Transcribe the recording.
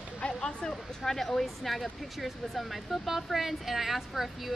I also try to always snag up pictures with some of my football friends, and I asked for a few.